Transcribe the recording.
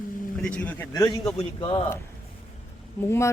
근데 지금 이렇게 늘어진 거 보니까. 목마르.